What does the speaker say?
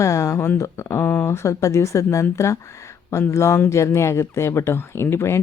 ಒಂದು ಸ್ವಲ್ಪ ದಿವಸದ ನಂತರ ಒಂದು ಲಾಂಗ್ ಜರ್ನಿ ಆಗುತ್ತೆ. But independent.